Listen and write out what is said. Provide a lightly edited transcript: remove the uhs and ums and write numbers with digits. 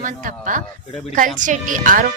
Hanumanthappa ಕಲ್ಚೆಟ್ಟಿ.